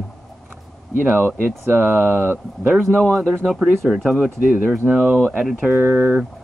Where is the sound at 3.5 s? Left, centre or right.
Centre.